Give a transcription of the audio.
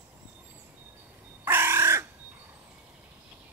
(no speech)